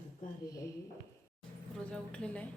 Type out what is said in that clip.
रोजा उठलेला आहे.